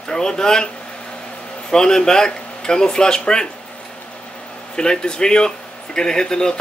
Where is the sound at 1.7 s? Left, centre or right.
Centre.